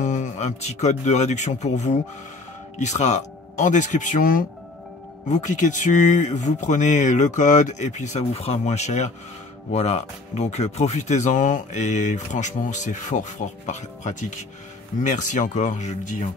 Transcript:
Un petit code de réduction pour vous. Il sera en description. Vous cliquez dessus, vous prenez le code et puis ça vous fera moins cher. Voilà, donc profitez-en et franchement c'est fort fort pratique. Merci encore, je le dis.